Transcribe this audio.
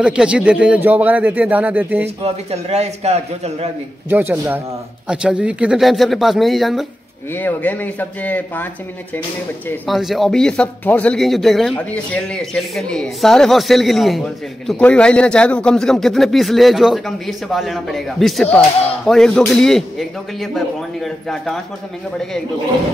मतलब क्या चीज़ देते हैं? जौ वगैरह देते हैं, दाना देते हैं? इसको अभी चल रहा है, इसका जो चल रहा है अभी। जो चल रहा है। हाँ। अच्छा जी, कितने टाइम से अपने पास में है ये जानवर? ये हो गए मेरे हिसाब से 5 महीने 6 महीने के बच्चे। 5 से। अभी ये सब फॉर सेल के हैं जो देख रहे हैं? अभी ये सेल के लिए। सारे फॉर सेल के लिए हैं। तो कोई भाई लेना चाहे तो कम से कम कितने पीस ले? जो कम से कम 20 से बाहर लेना पड़ेगा। 20 से पार। और एक दो के लिए? एक दो के लिए फोन नहीं करता, ट्रांसपोर्ट से महंगा पड़ेगा एक दो के लिए।